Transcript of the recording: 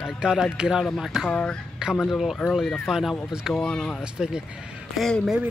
I thought I'd get out of my car, come in a little early to find out what was going on. I was thinking, hey, maybe